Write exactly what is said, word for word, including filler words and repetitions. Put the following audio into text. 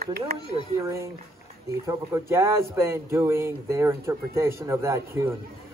Afternoon, you're hearing the Etobicoke Jazz Band doing their interpretation of that tune.